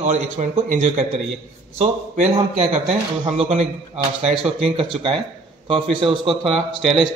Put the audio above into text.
और एक्सपेरिमेंट को एंजॉय करते रहिए। सो पहले हम क्या करते हैं, हम लोगों ने स्लाइड्स को क्लीन कर चुका है, तो फिर से उसको थोड़ा स्टेरिलाइज।